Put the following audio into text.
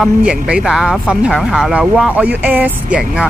型俾大家分享下啦。哇！我要 S 型啊！